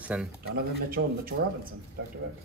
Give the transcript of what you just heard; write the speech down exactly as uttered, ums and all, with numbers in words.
Donovan Mitchell and Mitchell Robinson, back to back.